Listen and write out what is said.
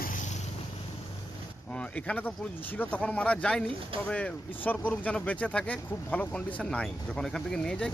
এখানে তো ছিল, তখন মারা যায়নি, তবে ঈশ্বর করুক যেন বেঁচে থাকে। খুব ভালো কন্ডিশন নাই, যখন এখান থেকে নিয়ে যায়।